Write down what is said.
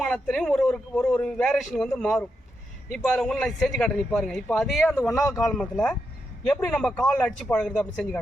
மானத்துலேயும் ஒரு ஒரு ஒரு ஒரு வேரியேஷன் வந்து மாறும். இப்போ அதில் உங்களுக்கு நான் செஞ்சு காட்டுறேன், நீ பாருங்கள். இப்போ அதே அந்த ஒன்றாவது கால்மானத்தில் எப்படி நம்ம கால் அடித்து பழகுறது அப்படின்னு செஞ்சு காட்டுறேன்.